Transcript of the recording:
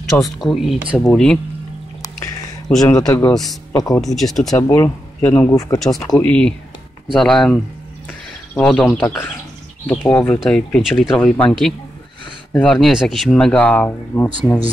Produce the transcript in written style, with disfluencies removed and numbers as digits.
Czosnku i cebuli. Użyłem do tego około 20 cebul, jedną główkę czosnku i zalałem wodą tak do połowy tej 5-litrowej bańki. Wywar nie jest jakiś mega mocno.